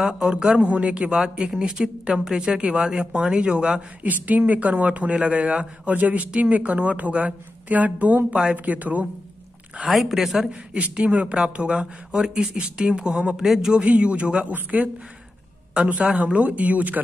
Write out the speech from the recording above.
और गर्म होने के बाद एक निश्चित टेम्परेचर के बाद यह पानी जो होगा स्टीम में कन्वर्ट होने लगेगा और जब स्टीम में कन्वर्ट होगा तो यह डोम पाइप के through high pressure steam में प्राप्त होगा और इस स्टीम को हम अपने जो भी यूज होगा उसके अनुसार हम लोग यूज कर।